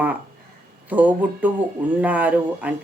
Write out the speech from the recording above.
తోబుట్టువు ఉన్నారు. అంటే.